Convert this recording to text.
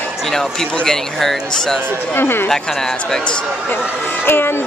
You know, people getting hurt and stuff, that kind of aspects. And